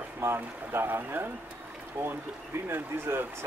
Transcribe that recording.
Man da angeln und binnen dieser